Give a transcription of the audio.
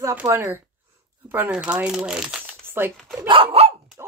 Up on her hind legs. It's like,